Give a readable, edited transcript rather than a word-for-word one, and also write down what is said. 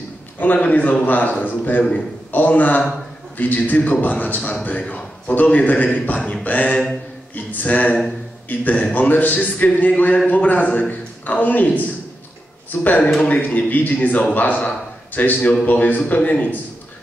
Ona go nie zauważa zupełnie. Ona widzi tylko pana czwartego. Podobnie tak jak i pani B, i C, i D. One wszystkie w niego jak w obrazek, a on nic. Zupełnie w ogóle ich nie widzi, nie zauważa, cześć nie odpowie, zupełnie nic.